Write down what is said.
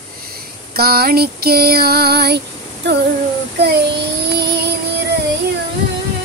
കാണിക്കയായി തൊഴുകൈ നിറയും.